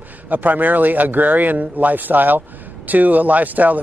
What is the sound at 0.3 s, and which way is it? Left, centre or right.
A man's voice, right.